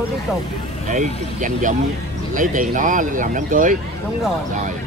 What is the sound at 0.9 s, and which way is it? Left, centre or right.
Speech, right.